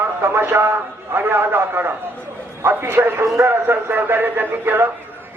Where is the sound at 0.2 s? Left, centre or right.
Right.